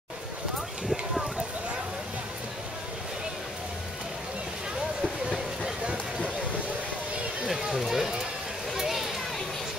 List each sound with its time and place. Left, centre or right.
5.6 s run: right
7.4 s run: centre
8.7 s children playing: centre